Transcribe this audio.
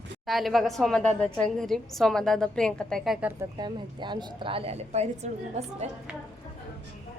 आले बघा सोमादादाच्या घरी. सोमादादा, प्रियंका ताई काय करतात काय माहिती. अंशु तर आले आले पायरी चढून बसले.